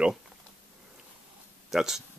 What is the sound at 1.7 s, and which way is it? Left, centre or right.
Speech, centre.